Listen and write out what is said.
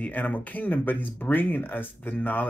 animal kingdom, but he's bringing us the knowledge.